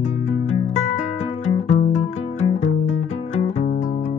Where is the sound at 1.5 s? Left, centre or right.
Left.